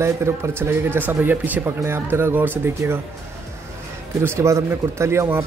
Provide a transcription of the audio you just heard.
है तेरे ऊपर अच्छा लगेगा, जैसा भैया पीछे पकड़े हैं, आप ज़रा गौर से देखिएगा। फिर उसके बाद हमने कुर्ता लिया, वहाँ।